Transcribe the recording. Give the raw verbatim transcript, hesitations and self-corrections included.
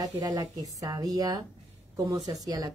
que era la que sabía cómo se hacía la